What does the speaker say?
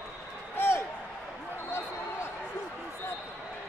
Hey, you want to wrestle or what? Shoot, do something.